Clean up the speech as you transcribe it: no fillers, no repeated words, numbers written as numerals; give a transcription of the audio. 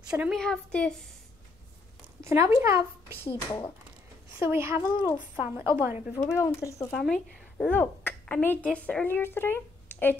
So then we have this. So now we have people. So we have a little family. Oh, but before we go into this little family, look, I made this earlier today.